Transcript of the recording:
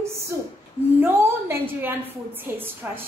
Soup. No Nigerian food tastes trashy.